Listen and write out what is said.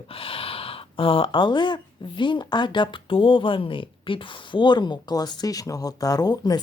Але він адаптований під форму класичного таро.